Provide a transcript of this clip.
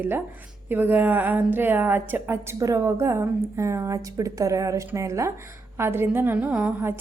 ಇಲ್ಲ. ಇವಾಗ ಅಂದರೆ ಅಚ್ಚು ಬರೋವಾಗ ಹಚ್ಬಿಡ್ತಾರೆ ಅರಶಿನ ಎಲ್ಲ. ಆದ್ದರಿಂದ ನಾನು.